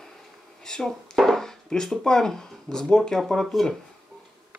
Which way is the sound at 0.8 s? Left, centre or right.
Centre.